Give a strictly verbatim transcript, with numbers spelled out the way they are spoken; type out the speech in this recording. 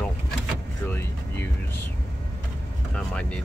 Don't really use. I might need.